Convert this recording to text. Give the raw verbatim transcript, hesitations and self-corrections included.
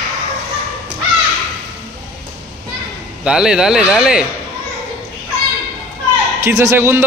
Dale, dale, dale. quince segundos.